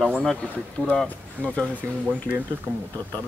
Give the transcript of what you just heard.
La buena arquitectura no se hace sin un buen cliente, es como tratar.